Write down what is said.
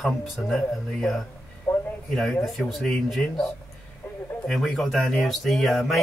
Pumps and that, and the you know, the fuel to the engines. And what you got down here is the main.